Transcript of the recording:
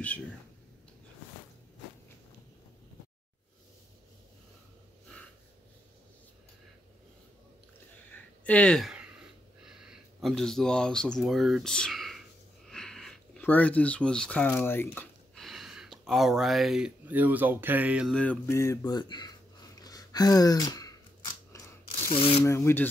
Sure. Yeah, I'm just lost of words. Practice was kind of like alright. It was okay a little bit, but whatever, man. We just